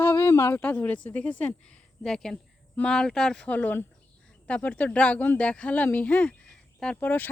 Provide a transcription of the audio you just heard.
ভাবে মালটা ধরেছে দেখেছেন? দেখেন মালটার ফলন। তারপর তো ড্রাগন দেখালামই, হ্যাঁ। তারপরও।